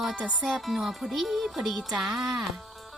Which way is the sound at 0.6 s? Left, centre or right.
Centre.